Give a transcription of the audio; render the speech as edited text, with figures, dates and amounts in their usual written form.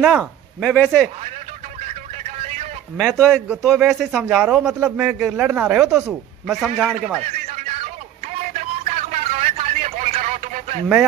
ना। मैं वैसे, मैं तो वैसे समझा रहा हूँ, मतलब मैं लड़ ना रहे हो तो सु, मैं समझाने के मारे। मैं।